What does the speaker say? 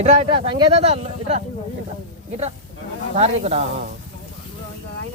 ఇట్రా ఇట్రా సంగీత, ఇట్రా ఇట్రా ఇట్రా సార్ దిక్కురా.